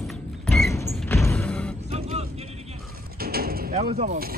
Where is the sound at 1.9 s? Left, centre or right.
Centre.